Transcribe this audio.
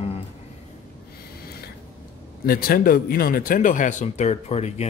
Nintendo, you know, Nintendo has some third-party games.